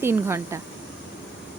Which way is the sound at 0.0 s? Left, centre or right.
Centre.